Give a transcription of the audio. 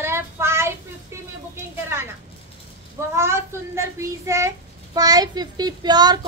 है 550 में बुकिंग कराना, बहुत सुंदर पीस है, 550 प्योर।